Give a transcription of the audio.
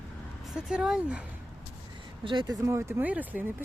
Все це реально. Бажаєте замовити мої рослини?